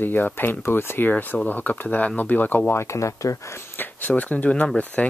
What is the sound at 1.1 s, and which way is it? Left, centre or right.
Speech, left.